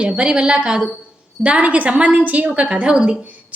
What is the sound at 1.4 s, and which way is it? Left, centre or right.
A woman's voice, right.